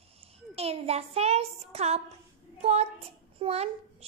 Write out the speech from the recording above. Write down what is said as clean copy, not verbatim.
In the first cup, put 1.